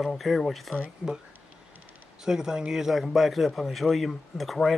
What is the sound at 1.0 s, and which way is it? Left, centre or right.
Speech, right.